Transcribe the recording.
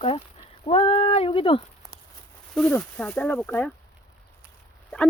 와, 여기도 자, 잘라볼까요? 안.